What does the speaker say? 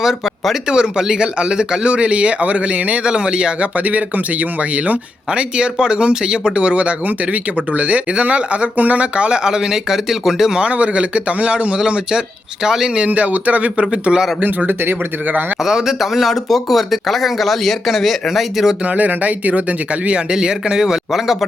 படித்து வரும் பள்ளிகள் அல்லது கல்லூரியிலேயே அவர்களின் இணையதளம் வழியாக பதிவிறக்கம் செய்யும் வகையிலும் அனைத்து ஏற்பாடுகளும் செய்யப்பட்டு வருவதாகவும் தெரிவிக்கப்பட்டுள்ளது. இதனால் அதற்குண்டான கால அளவினை கருத்தில் கொண்டு மாணவர்களுக்கு தமிழ்நாடு முதலமைச்சர் ஸ்டாலின் இந்த உத்தரவை பிறப்பித்துள்ளார் அப்படின்னு சொல்லிட்டு தெரியப்படுத்தியிருக்கிறாங்க. அதாவது தமிழ்நாடு போக்குவரத்து கழகங்களால் ஏற்கனவே 2024 2025 கல்வியாண்டில் ஏற்கனவே வழங்கப்பட்ட